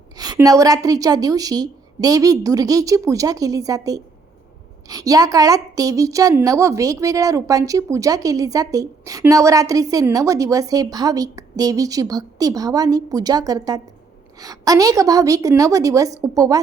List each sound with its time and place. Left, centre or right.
0.2 s a woman's voice: centre